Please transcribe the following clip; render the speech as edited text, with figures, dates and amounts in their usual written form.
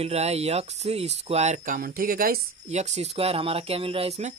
मिल रहा है x square common, ठीक है guys. X square हमारा क्या मिल रहा है इसमें?